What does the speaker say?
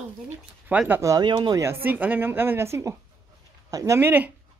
Falta todavía uno de a 5. Dame, dame de a 5. Ahí, no, mire.